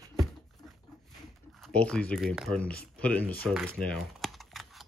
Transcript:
Both of these are getting put into service now.